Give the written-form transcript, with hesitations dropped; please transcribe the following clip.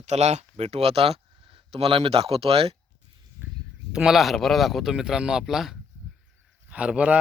चला भेटू आता, तुम्हाला मी दाखवतो आहे, तुम्हाला हरभरा दाखवतो मित्रांनो आपला हरभरा.